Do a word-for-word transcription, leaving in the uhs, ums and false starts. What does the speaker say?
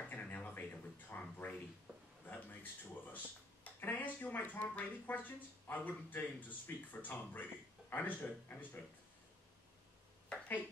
In an elevator with Tom Brady. That makes two of us. Can I ask you my Tom Brady questions? I wouldn't deign to speak for Tom Brady. Understood, understood. Hey,